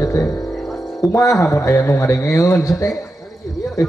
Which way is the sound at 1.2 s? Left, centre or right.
Left.